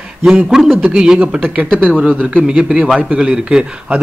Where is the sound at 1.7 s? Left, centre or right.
Right.